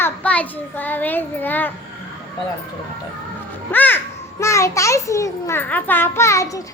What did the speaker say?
அப்பா அடிச்சிருக்கா பேசுகிறேன். அப்பாலாம் அனுப்பிச்சு விட மாட்டாங்க. மா, நான் தாய் செய்யுங்கம்மா. அப்போ அப்பா அடிச்சு.